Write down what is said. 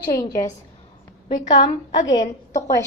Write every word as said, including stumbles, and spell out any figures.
Changes, we come again to question.